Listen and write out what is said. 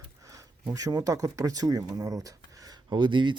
В общем, отак от працюємо, народ. А ви дивіться.